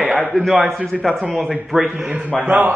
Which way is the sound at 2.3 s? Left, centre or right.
Centre.